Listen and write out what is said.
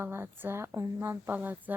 Balaca, ondan balaca.